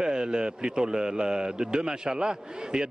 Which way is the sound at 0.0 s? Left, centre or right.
Right.